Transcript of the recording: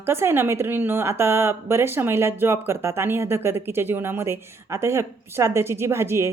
कसं आहे ना मैत्रिणींनो, आता बऱ्याचशा महिला जॉब करतात आणि ह्या धकाधकीच्या जीवनामध्ये आता ह्या श्राद्धाची जी भाजी आहे.